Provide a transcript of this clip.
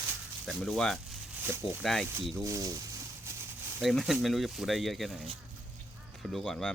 แต่ไม่รู้ว่าจะปลูกได้กี่ลูก เอ้ยไม่รู้จะปลูกได้เยอะแค่ไหน ดูก่อนว่า